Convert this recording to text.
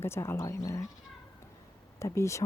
ก็จะอร่อยมาก แต่บีช